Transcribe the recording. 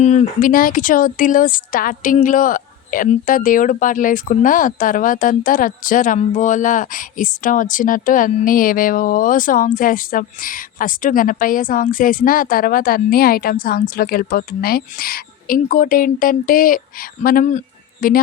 వినాయక చవితిలో స్టార్టింగ్లో ఎంత దేవుడు పాటలు వేసుకున్నా తర్వాత అంతా రచ్చ రంబోలా ఇష్టం వచ్చినట్టు అన్నీ ఏవేవో సాంగ్స్ వేస్తాం. ఫస్ట్ గణపయ్య సాంగ్స్ వేసినా తర్వాత అన్నీ ఐటమ్ సాంగ్స్లోకి వెళ్ళిపోతున్నాయి. ఇంకోటి ఏంటంటే మనం.